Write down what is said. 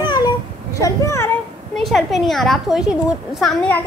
है, सर पे आ रहा है? नहीं, सर पे नहीं आ रहा, आप थोड़ी सी दूर सामने जाके।